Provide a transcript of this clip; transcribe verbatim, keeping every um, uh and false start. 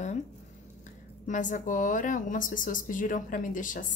Mas agora, algumas pessoas pediram pra me deixar.